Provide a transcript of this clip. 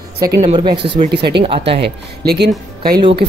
Second number पे accessibility setting आता है। लेकिन कई लोगों के